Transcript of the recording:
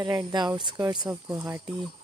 At the outskirts of Guwahati.